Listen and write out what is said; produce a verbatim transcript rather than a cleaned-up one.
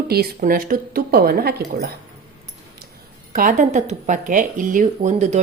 Tea ಸ್ಪೂನಷ್ಟು ತುಪ್ಪವನ್ನು ಹಾಕಿಕೊಳ್ಳುವ. ಕಾದಂಥ ತುಪ್ಪಕ್ಕೆ ಇಲ್ಲಿ ಒಂದು ದೊಡ್ಡ.